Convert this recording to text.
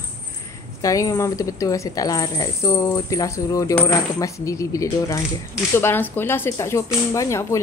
Sekarang ni memang betul-betul rasa tak larat. So itulah suruh dia orang kemas sendiri bilik dia orang je. Untuk barang sekolah saya tak shopping banyak pun.